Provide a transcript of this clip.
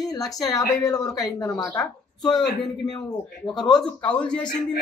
1,50,000 వరకు అయిందనమాట. సో దీనికి మేము ఒక రోజు కౌలు చేసింది.